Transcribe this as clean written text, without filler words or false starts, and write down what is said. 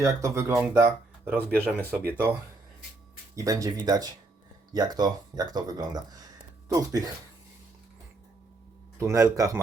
Jak to wygląda. Rozbierzemy sobie to i będzie widać, jak to wygląda. Tu w tych tunelkach.